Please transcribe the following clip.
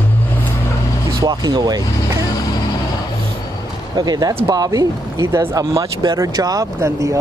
He's walking away. Okay, that's Bobby. He does a much better job than the